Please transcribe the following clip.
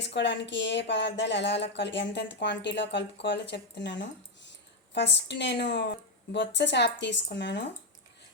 చేసుకోవడానికి ఏ ఏ పదార్థాలు ఎలా ఎలా ఎంతెంత క్వాంటిటీలో కలుపుకోవాలో చెప్తున్నాను. ఫస్ట్ నేను బొచ్చ చేప తీసుకున్నాను.